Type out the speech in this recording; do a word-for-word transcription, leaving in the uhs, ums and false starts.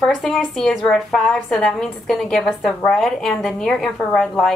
First thing I see is red five, so that means it's gonna give us the red and the near infrared light.